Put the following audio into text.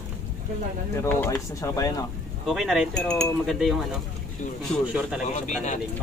Pero ayos na siya, kabayan, no? Okay na rin, pero maganda yung ano. Sure. Sure talaga, sobrang galing.